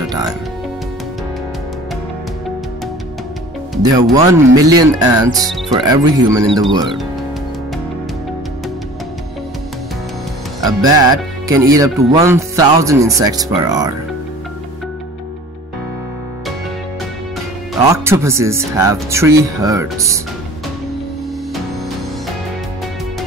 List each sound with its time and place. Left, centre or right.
3.7 s speech: centre
10.6 s speech: centre
17.8 s speech: centre